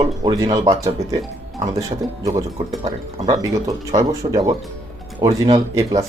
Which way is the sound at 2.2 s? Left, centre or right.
Centre.